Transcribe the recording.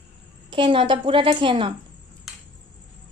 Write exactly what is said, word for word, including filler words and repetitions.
খেয়ে নাও, তা পুরাটা খেয়ে নাও।